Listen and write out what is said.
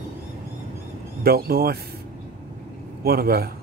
Belt knife, one of the